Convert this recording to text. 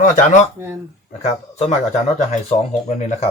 เนาะอาจารย์เนาะ แม่น นะครับ ส่วนมากอาจารย์เนาะจะให้ 26 แบบนี้นะครับ